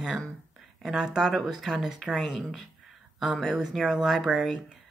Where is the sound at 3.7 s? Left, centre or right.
Centre.